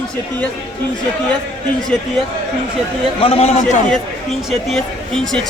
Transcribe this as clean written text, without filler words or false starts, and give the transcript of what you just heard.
330, 330, 330, 330, 330, 330, 300.